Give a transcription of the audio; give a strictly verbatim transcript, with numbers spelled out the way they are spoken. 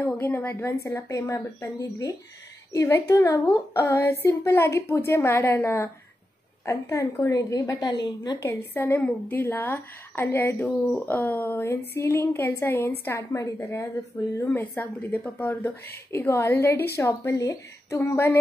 ಹೋಗಿ ನಾವು ಅಡ್ವಾನ್ಸ್ ಎಲ್ಲ ಪೇ ಮಾಡಿಬಿಟ್ಟು ಬಂದಿದ್ವಿ. ಇವತ್ತು ನಾವು ಸಿಂಪಲಾಗಿ ಪೂಜೆ ಮಾಡೋಣ ಅಂತ ಅಂದ್ಕೊಂಡಿದ್ವಿ. ಬಟ್ ಅಲ್ಲಿ ಇನ್ನೂ ಕೆಲಸನೇ ಮುಗ್ದಿಲ್ಲ. ಅಂದರೆ ಅದು ಏನು ಸೀಲಿಂಗ್ ಕೆಲಸ ಏನು ಸ್ಟಾರ್ಟ್ ಮಾಡಿದ್ದಾರೆ, ಅದು ಫುಲ್ಲು ಮೆಸ್ ಆಗಿಬಿಟ್ಟಿದೆ ಪಾಪ ಅವ್ರದ್ದು. ಈಗ ಆಲ್ರೆಡಿ ಶಾಪಲ್ಲಿ ತುಂಬಾ.